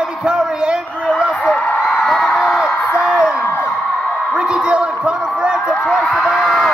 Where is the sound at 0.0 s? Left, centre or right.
Centre.